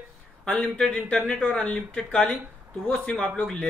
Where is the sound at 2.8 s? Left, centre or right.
Left.